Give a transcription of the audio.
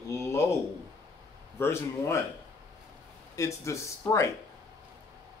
Low version 1. It's the Sprite.